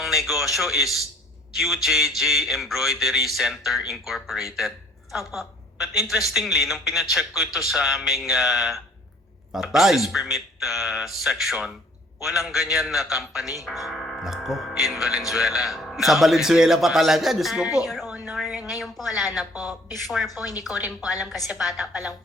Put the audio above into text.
Negosyo is QJJ Embroidery Center Incorporated. Opo. But interestingly, nung pinacheck ko ito sa aming Patay. business permit section, walang ganyan na company Nako. in Valenzuela. Sa Valenzuela pa talaga, Diyos ko po. Your Honor, ngayon po wala na po. Before po, hindi ko rin po alam kasi bata pa lang.